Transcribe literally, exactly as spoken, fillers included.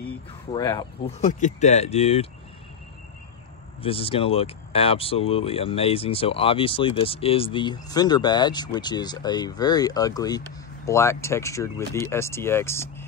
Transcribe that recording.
Crap, look at that, dude. This is gonna look absolutely amazing. So obviously this is the fender badge, which is a very ugly black textured with the S T X.